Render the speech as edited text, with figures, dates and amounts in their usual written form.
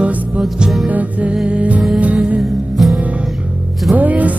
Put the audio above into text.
Gospod čeka te. Tvoje.